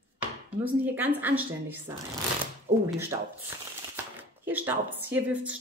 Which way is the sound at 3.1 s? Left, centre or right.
Centre.